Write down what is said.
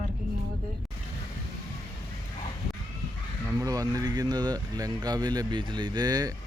നമ്മൾ വന്നിരിക്കുന്നത് ലങ്കാവിലെ ബീച്ചിൽ. ഇതേ